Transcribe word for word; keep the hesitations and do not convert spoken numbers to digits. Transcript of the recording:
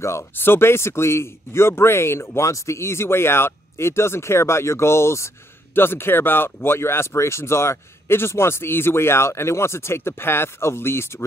Go. So basically, your brain wants the easy way out. It doesn't care about your goals, doesn't care about what your aspirations are. It just wants the easy way out, and it wants to take the path of least